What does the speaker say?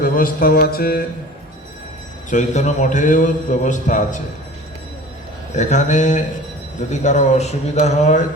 ব্যবস্থাও আছে, চৈতন্য মঠেও ব্যবস্থা আছে। এখানে যদি কারো অসুবিধা হয়।